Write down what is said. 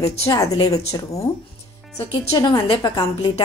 வச்சு அதிலே வச்சுருவோம். ஸோ கிச்சனும் வந்து இப்போ கம்ப்ளீட்டாக.